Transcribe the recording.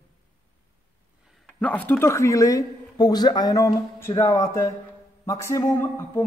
No a v tuto chvíli pouze a jenom přidáváte maximum a.